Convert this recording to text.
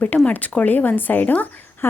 ಬಿಟ್ಟು ಮಡ್ಚ್ಕೊಳ್ಳಿ ಒಂದು ಸೈಡು.